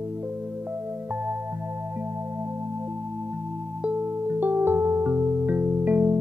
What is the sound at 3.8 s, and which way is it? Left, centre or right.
Music, right.